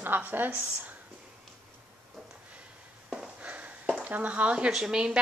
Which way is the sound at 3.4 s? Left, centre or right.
Right.